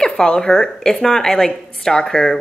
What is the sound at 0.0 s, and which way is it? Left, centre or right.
A woman's voice, centre.